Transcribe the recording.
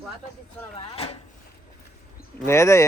లేదా?